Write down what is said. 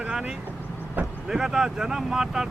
కానీ మిగతా జనం మాట్లాడుతున్నారు.